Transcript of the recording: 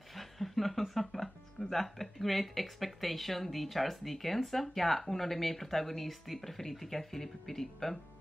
Non lo so, ma scusate. Great Expectation di Charles Dickens, che ha uno dei miei protagonisti preferiti, che è Philip Pirrip.